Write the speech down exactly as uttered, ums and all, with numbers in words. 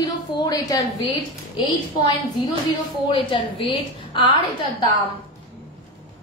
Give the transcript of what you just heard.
Four এটার weight, eight point zero zero four এটার wait, আর এটার দাম।